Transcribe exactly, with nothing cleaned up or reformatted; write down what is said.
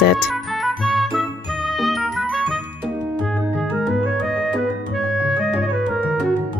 It.